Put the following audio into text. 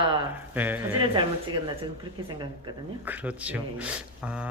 예, 사진을 잘못 찍었나 저는 그렇게 생각했거든요. 그렇죠. 예, 예. 아.